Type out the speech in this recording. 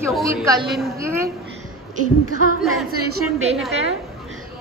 क्योंकि कल इनका मेंस्ट्रुएशन डेट है।